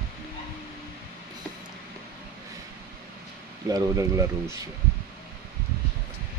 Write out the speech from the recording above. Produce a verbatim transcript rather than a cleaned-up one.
Laro ng laro siya.